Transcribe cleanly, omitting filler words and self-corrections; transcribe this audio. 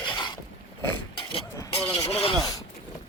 போட கொஞ்சம்.